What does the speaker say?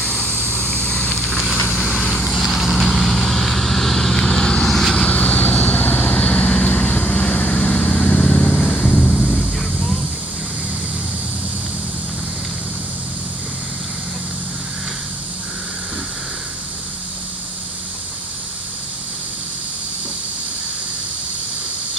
(no speech)